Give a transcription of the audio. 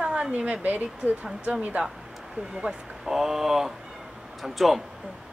상아님의 메리트 장점이다. 그 뭐가 있을까요? 아, 장점. 네.